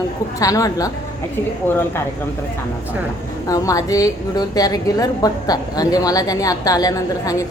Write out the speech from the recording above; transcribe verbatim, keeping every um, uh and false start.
खूप छान वाटलं. ॲक्च्युली ओव्हरऑल कार्यक्रम तर छानच वाटला. अं, माझे व्हिडिओ त्या रेग्युलर बघतात, म्हणजे मला त्यांनी आत्ता आल्यानंतर सांगितलं.